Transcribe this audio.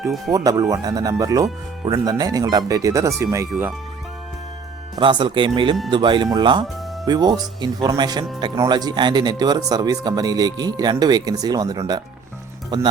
2411 എന്ന നമ്പറിലോ ഉടൻ തന്നെ നിങ്ങളുടെ അപ്ഡേറ്റ് ചെയ്ത റെസ്യൂം അയക്കുക. Ras al ഖൈമയിലും ദുബായിലുമുള്ള വിവോക്സ് Information Technology and Network Service കമ്പനിയിലേക്ക് രണ്ട് വേക്കൻസികൾ വന്നിട്ടുണ്ട്.